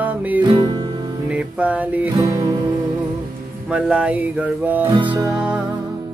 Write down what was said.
मेरो नेपाली हो, मलाई गर्व छ।